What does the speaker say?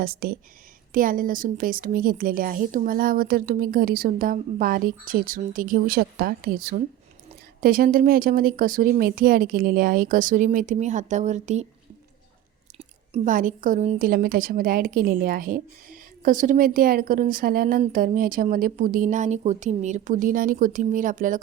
असते, ती आले लसूण पेस्ट मी घेतलेली आहे. तुम्हाला हवं तर तुम्ही घरीसुद्धा बारीक चेचून ती घेऊ शकता ठेचून. त्याच्यानंतर मी याच्यामध्ये कसुरी मेथी ॲड केलेली आहे. कसुरी मेथी मी हातावरती बारीक करून तिला मी त्याच्यामध्ये ॲड केलेली आहे. कसुरी मेथी ॲड करून झाल्यानंतर मी ह्याच्यामध्ये पुदिना आणि कोथिंबीर आपल्याला.